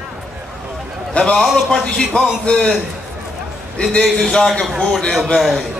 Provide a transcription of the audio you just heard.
Hebben alle participanten in deze zaak een voordeel bij.